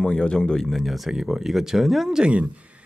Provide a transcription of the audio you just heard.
요 정도 있는 녀석이고, 이거 전형적인.